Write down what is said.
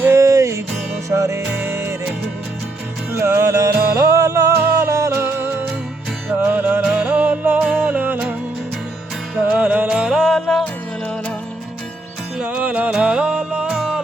এই বুনো ষাঁড়ের ঘুম। লা লা লা লা লা লা লা লা লা লা লা লা লা লা লা লা লা লা লা লা লা লা লা লা লা লা।